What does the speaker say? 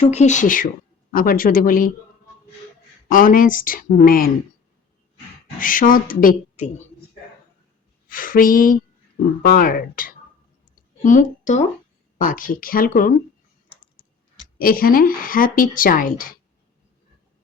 সুখী শিশু। আবার যদি বলি অনেস্ট ম্যান, সৎ ব্যক্তি। ফ্রি বার্ড, মুক্ত পাখি। খেয়াল করুন, এখানে হ্যাপি চাইল্ড।